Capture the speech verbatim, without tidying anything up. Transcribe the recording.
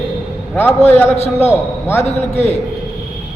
రాబోయే ఎలక్షన్లో మాదిగలకి.